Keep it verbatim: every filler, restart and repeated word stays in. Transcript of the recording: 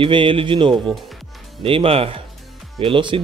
E vem ele de novo. Neymar. Velocidade.